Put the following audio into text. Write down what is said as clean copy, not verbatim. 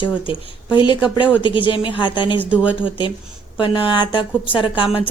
होते. पहिले कपडे होते की जे मी हातानेच धुवत होते, पण आता खूप सारं कामाचं.